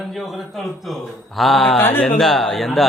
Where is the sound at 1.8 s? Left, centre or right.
Left.